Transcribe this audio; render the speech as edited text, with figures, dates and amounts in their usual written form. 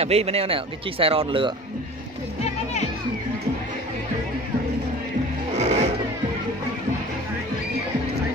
វីម្នាក់នេះគេជិះខ្សែរនលើ។